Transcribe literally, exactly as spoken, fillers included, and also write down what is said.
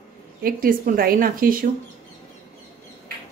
એક ટીસ્પૂન રાઈ નાખીશું.